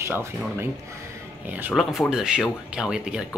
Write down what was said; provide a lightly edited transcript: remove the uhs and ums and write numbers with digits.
Yourself, you know what I mean? Yeah, so looking forward to the show. Can't wait to get it going.